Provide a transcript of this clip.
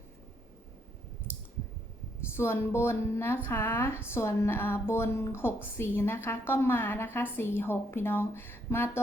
ส่วนบนนะคะ ส่วนบน 64 นะคะ ก็มานะคะ 46 พี่น้องมาตัว